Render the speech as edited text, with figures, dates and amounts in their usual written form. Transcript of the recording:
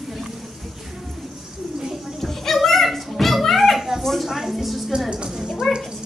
It worked! It worked! Four times, it's just gonna. It worked!